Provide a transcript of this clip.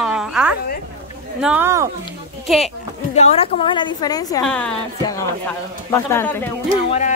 ¿Ah? No, que de ahora cómo ves la diferencia. Ah, sí han avanzado. Bastante. De una hora.